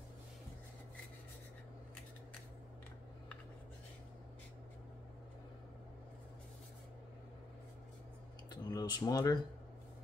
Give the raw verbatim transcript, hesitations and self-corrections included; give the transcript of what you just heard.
So a little smaller.